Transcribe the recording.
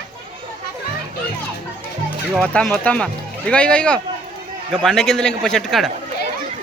ఇగో వస్తామ్మ వస్తామ్మ. ఇగో ఇగో ఇగో ఇగో బండ కింద ఇంకో చెట్టు కాడ.